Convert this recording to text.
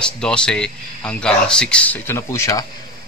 12 hanggang 6. So, ito na po siya.